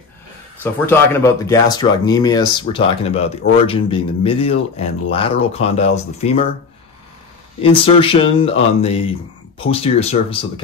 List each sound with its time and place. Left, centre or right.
0.7 s speech: centre
7.6 s speech: centre